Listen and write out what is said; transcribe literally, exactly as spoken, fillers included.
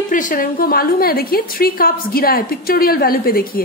Pressure है, उनको मालूम है। देखिए थ्री कप्स गिरा है, पिक्टोरियल वैल्यू पे देखिए।